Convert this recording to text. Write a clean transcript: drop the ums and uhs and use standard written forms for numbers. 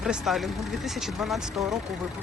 В рестайлінгу 2012 року.